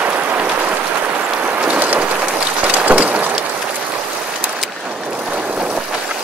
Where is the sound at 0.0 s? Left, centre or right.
Right.